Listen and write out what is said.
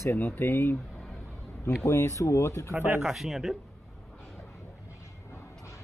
Você não tem. Não conheço outro que faz. Cadê A caixinha dele?